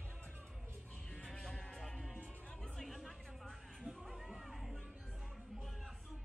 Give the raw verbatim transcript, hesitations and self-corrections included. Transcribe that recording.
I'm just like, I'm not gonna buy that.